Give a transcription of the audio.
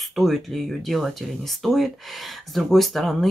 Стоит ли ее делать или не стоит. С другой стороны,